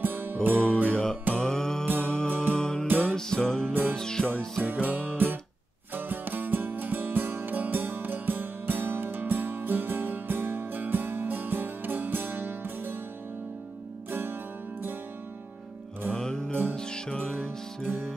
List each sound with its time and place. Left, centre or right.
0.0 s music: right
1.3 s music: centre
2.9 s music: right
3.2 s music: centre
4.6 s music: right
16.1 s music: centre